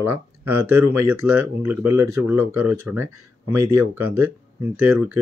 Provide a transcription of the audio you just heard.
தேர்வு மையத்தில் உங்களுக்கு பெல் அடித்து உள்ளே உட்கார வச்சோடனே அமைதியாக உட்காந்து தேர்வுக்கு.